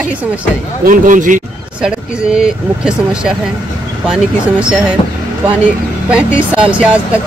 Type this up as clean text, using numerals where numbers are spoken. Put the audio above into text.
ही समस्या है। कौन कौन सी? सड़क की मुख्य समस्या है, पानी की समस्या है। पानी 35 साल से आज तक।